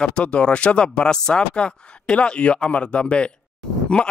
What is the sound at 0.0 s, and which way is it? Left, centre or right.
Speech, left.